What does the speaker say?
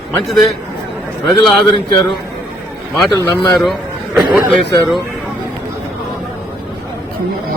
మంచిదే, ప్రజలు ఆదరించారు, మాటలు నమ్మారు, ఓట్లు వేశారు.